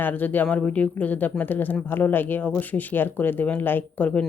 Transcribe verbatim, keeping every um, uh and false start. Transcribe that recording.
আর যদি আমার ভিডিওগুলো যদি আপনাদের কাছে ভালো লাগে অবশ্যই শেয়ার করে দেবেন, লাইক করবেন।